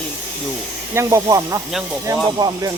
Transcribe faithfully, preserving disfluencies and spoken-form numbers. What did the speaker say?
อยู่ ยังบ่พร้อมเนาะ ยังบ่พร้อม ยังบ่พร้อมเรื่อง